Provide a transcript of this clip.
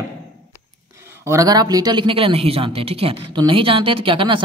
और अगर आप लेटर लिखने के लिए नहीं जानते हैं, ठीक है, तो नहीं जानते हैं तो क्या करना,